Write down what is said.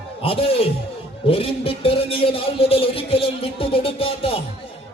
അതെ, ഒരുമ്പിട്ടിറങ്ങിയ നാൾ മുതൽ ഒരിക്കലും വിട്ടുകൊടുക്കാത്ത.